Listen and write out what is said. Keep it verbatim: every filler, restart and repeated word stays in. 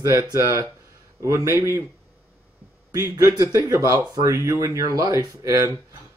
That uh, would maybe be good to think about for you in your life. And